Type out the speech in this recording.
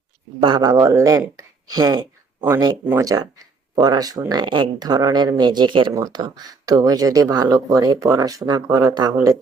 বাবা বললেন, হ্যাঁ, অনেক মজার। পড়াশোনা এক ধরনের ম্যাজিকের মতো। তুমি যদি ভালো করে পড়াশোনা করো তাহলে।